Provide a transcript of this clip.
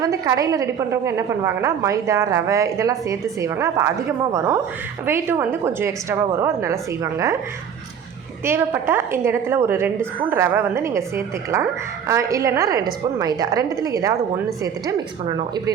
வந்து கடையில் ரெடி பண்ணுறவங்க என்ன பண்ணுவாங்கன்னா மைதா, ரவை இதெல்லாம் சேர்த்து செய்வாங்க. அப்போ அதிகமாக வரும், வெயிட்டும் வந்து கொஞ்சம் எக்ஸ்ட்ராவாக வரும், அதனால செய்வாங்க. தேவைப்பட்டால் இந்த இடத்துல ஒரு 2 ஸ்பூன் ரவை வந்து நீங்கள் சேர்த்துக்கலாம். இல்லைன்னா 2 ஸ்பூன் மைதா, ரெண்டுத்தில் ஏதாவது ஒன்று சேர்த்துட்டு மிக்ஸ் பண்ணணும். இப்படி.